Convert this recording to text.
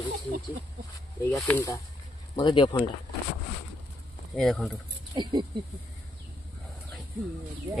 କିଛି ହେଇଛି। ଏଇଗା ତିନିଟା। ମୋତେ ଦିଅ ଫୋନଟା। ଏ ଦେଖନ୍ତୁ।